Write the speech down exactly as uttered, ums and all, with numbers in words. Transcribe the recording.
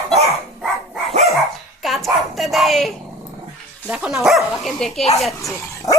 কাজ করতে দে। দেখো না, ওর বাবাকে ডেকেই যাচ্ছে।